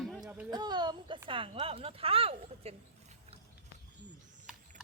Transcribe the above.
เออ มึงก็สั่งว่าเนาะเท้าจัง